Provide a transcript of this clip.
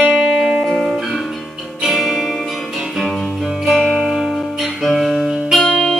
(no speech)